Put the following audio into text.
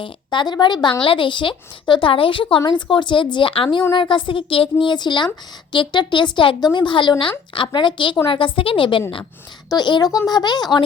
তাদের বাড়ি বাংলাদেশে। তো তারা এসে কমেন্টস করছে যে আমি ওনার কাছ থেকে কেক নিয়েছিলাম, কেকটার টেস্ট একদমই ভালো না, আপনারা কেক ওনার কাছ থেকে নেবেন না। তো এরকমভাবে অনেক।